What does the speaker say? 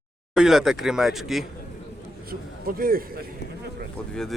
Ile te krymeczki? Po dychę. Po dwie.